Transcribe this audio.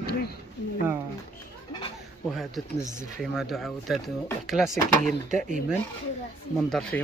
وهادو تنزل فيهم هادو عاود، هادو كلاسيكيين دائما منظر فيهم.